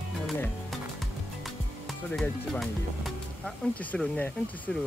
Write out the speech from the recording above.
もうね、それが一番いいよ。あ、うんちするね。うんちする。